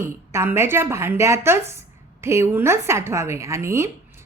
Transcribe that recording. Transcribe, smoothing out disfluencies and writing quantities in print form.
तांब्याच्या भांड्यातच ठेवूनच साठवावे आणि.